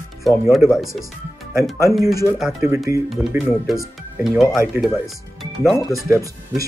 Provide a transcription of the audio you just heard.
from your devices. An unusual activity will be noticed in your IT device. Now the steps which